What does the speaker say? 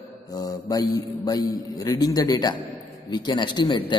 By reading the data, we can estimate that.